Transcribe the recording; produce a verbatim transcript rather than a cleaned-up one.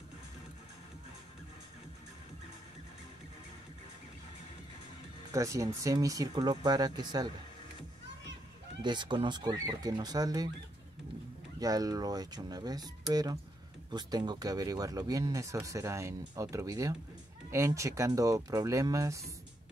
Casi en semicírculo para que salga. Desconozco el por qué no sale. Ya lo he hecho una vez, pero pues tengo que averiguarlo bien. Eso será en otro video. En checando problemas.